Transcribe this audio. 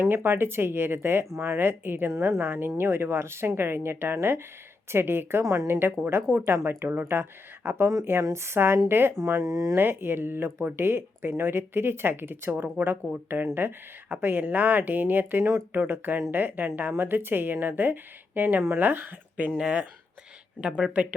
ഉണങ്ങിയപ്പാട് ചെയ്യരുത്. മഴ ഇരുന്ന് നനഞ്ഞ് ഒരു വർഷം കഴിഞ്ഞിട്ടാണ് ചെടിക്ക് മണ്ണിന്റെ കൂടെ കൂട്ടാൻ പറ്റുള്ളൂ കേട്ടോ. അപ്പം എംസാൻഡ്, മണ്ണ്, എല്ലുപൊടി, പിന്നെ ഒരിത്തിരി ചകിരിച്ചോറും കൂടെ കൂട്ടുന്നുണ്ട്. അപ്പോൾ എല്ലാ അടീനിയത്തിനും ഇട്ട് കൊടുക്കുന്നുണ്ട്. രണ്ടാമത് ചെയ്യണത് ഞാൻ നമ്മൾ പിന്നെ ഡബിൾ.